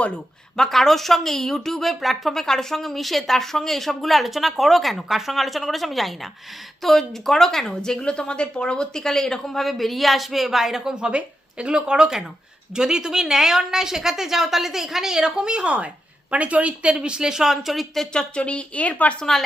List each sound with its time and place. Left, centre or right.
0.5 s speech: centre
11.0 s a woman's voice: right
16.9 s a woman's voice: right; by 17.8 s centre
18.1 s a woman's voice: left